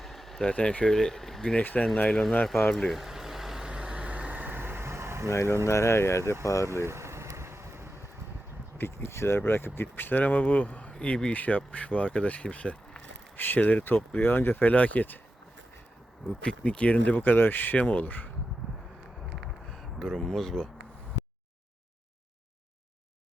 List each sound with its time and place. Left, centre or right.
0.0 s a sound: centre
0.5 s speech: centre
1.5 s speech: left
2.9 s vehicle: centre; by 5.3 s right
5.3 s speech: left
6.4 s speech: left
6.8 s vehicle: right
8.8 s speech: left
13.3 s speech: left
14.7 s speech: left
16.4 s speech: centre
17.3 s speech: left
19.7 s a sound: centre
20.3 s speech: centre